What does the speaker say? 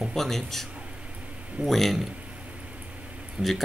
Componente, o N de